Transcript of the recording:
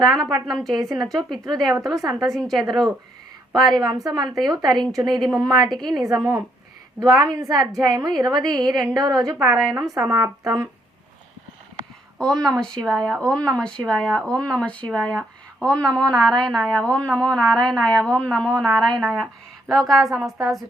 పురాణపఠనం చేసినచో పితృదేవతలు సంతసించెదరు, వారి వంశమంతయు తరించును. ఇది ముమ్మాటికి నిజము. ద్వావింశ అధ్యాయము 22వ రోజు పారాయణం సమాప్తం. ఓం నమ శివాయ, ఓం నమ శివాయ, ఓం నమ శివాయ, ఓం నమో నారాయణాయ, ఓం నమో నారాయణాయ, ఓం నమో నారాయణాయ. లోకా సమస్త.